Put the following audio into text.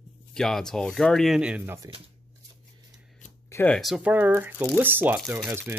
God's Hall Guardian, and nothing. Okay, so far the list slot, though, has been